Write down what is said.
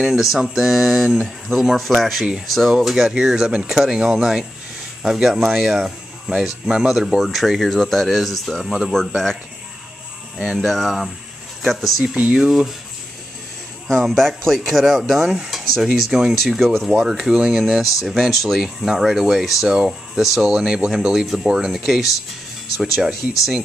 Into something a little more flashy. So what we got here is I've been cutting all night. I've got my motherboard tray. Here's what that is. It's the motherboard back, and got the CPU back plate cut out done. So he's going to go with water cooling in this eventually, not right away. So this will enable him to leave the board in the case, switch out heatsink.